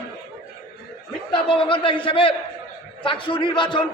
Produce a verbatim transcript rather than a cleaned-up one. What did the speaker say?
মিথ্যা প্রপাগান্ডা হিসেবে চাকসু নির্বাচন।